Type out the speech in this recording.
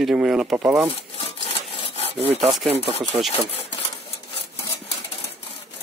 Пилим ее напополам и вытаскиваем по кусочкам.